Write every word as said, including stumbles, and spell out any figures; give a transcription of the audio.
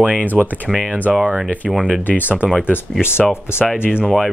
Explains what the commands are, and if you wanted to do something like this yourself besides using the library.